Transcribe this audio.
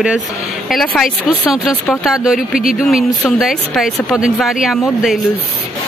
Ela faz excursão transportadora e o pedido mínimo são 10 peças, podendo variar modelos.